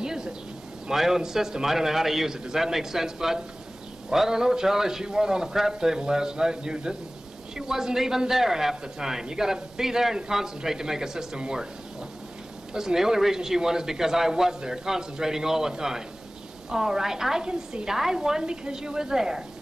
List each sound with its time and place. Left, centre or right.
0.0 s bird: centre
0.8 s a man's voice: centre
12.7 s a man's voice: centre